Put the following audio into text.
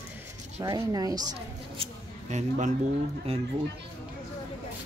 Very nice. And bamboo and wood.